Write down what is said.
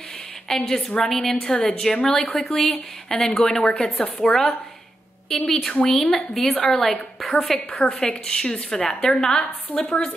and just running into the gym really quickly and then going to work at Sephora. In between, these are like perfect, perfect shoes for that. They're not slippers.